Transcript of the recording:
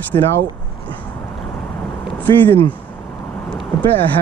Testing out, feeding a bit of